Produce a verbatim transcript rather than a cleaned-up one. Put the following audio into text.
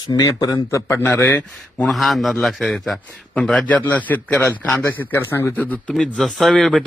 मे पर्यंत पडणार आहे, म्हणून हा अंदाज लक्षात घ्यायचा. पण राज्यातल्या शेतकऱ्याला, कांदा शेतकऱ्याला सांगितलं, तुम्ही जसा वेळ भेटेल.